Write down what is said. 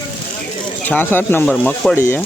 66 number મગફળી છે.